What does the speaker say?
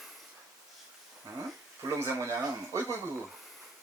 응? 굴렁쇠 모양. 어이구 어이구.